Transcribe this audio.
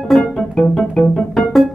(no speech)